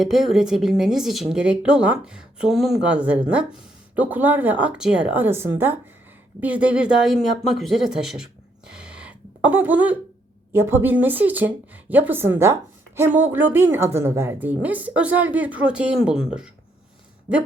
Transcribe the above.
Üretebilmeniz için gerekli olan solunum gazlarını dokular ve akciğer arasında bir devir daim yapmak üzere taşır. Ama bunu yapabilmesi için yapısında hemoglobin adını verdiğimiz özel bir protein bulunur. Ve